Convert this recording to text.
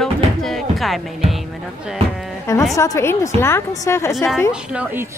Altijd kruim meenemen. Dat, En wat zat erin? Dus lakens, zegt u? Iets.